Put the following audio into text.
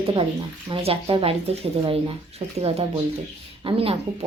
পারি না, মানে যাত্রার বাড়িতে খেতে পারি না, সত্যি কথা বলতে। আমি না খুব।